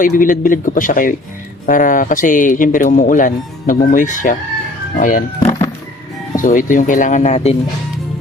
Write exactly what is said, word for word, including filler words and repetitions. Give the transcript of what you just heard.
Ibibilad-bilad ko pa siya kayo para kasi siyempre umuulan, nagmo-moist siya. Ayan. So ito yung kailangan natin.